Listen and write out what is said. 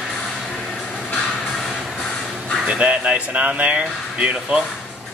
Get that nice and on there. Beautiful.